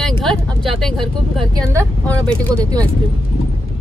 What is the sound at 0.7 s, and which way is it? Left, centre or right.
Speech, centre.